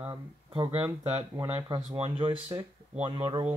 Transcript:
programmed that when I press one joystick, one motor will